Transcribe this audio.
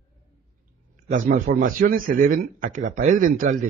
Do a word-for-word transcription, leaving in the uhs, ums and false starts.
Las malformaciones se deben a que la pared ventral del